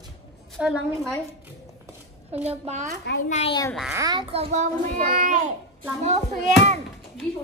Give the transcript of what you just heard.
Lăng như vậy. Con ba. Cái này là mã của bông này. Lăng. Ngô Khuyên.